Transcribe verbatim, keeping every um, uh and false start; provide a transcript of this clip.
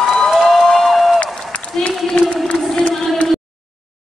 Thank you. Você é maravilhoso.